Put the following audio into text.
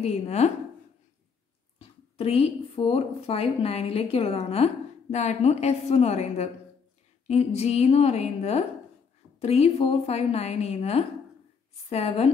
നിന്ന് 3, 4, 5, 9-ലേക്കുള്ളതാണ്. ഇതായിരുന്നു എഫ് എന്ന് പറയുന്നത്. ഇനി ജി എന്ന് പറയുന്നത് 3, 4, 5, 9-ൽ നിന്ന് 7.